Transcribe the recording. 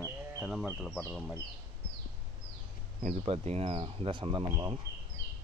தென்னை மரத்தில் படுற மாதிரி. இது பார்த்திங்கன்னா இந்த சந்தன மரம்.